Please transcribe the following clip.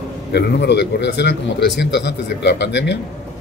El número de corridas eran como 300 antes de la pandemia.